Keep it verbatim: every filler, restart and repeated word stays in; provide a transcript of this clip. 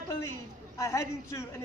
Believe are heading to an